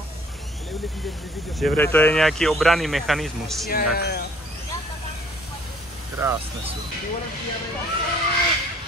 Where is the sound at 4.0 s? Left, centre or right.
Left.